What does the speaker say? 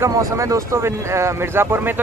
का मौसम है दोस्तों मिर्ज़ापुर में, तो।